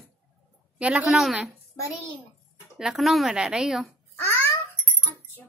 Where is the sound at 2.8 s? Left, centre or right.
Centre.